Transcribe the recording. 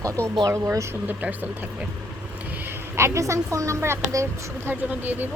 কত বড় বড় সুন্দর টার্সেল থাকবে। Address and phone number আপনাদের সুবিধার জন্য দিয়ে দিব।